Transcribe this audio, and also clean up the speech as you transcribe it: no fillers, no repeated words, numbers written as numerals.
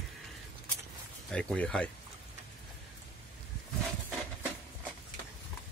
Hai cum e, hai.